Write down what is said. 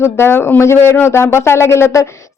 सुद्धा म्हणजे वेळ नव्हता. बसायला गेलं तर.